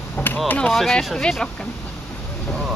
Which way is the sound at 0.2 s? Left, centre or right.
Left.